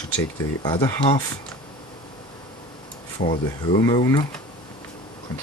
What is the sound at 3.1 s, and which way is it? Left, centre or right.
Speech, centre.